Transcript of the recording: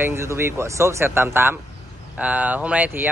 Kênh YouTube của shop xe 88. Hôm nay thì